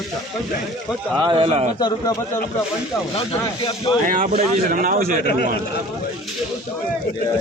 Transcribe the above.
હા, એલા. 50 રૂપિયા, 50 રૂપિયા, 55. અહીંયા આપણે જે છે, હમણાં આવશે એક.